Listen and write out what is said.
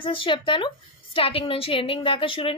చెప్తాను. స్టార్టింగ్ నుంచి ఎండింగ్ దాకా చూడండి.